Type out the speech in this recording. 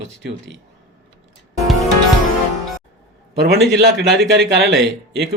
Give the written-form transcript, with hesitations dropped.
उपस्थिती होती. परभणी जिल्हा क्रीडाधिकारी कार्यालय.